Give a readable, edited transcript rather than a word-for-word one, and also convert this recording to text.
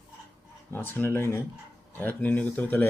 মাঝখানের লাইনে 1 নির্ণয় করতে হবে। তাহলে।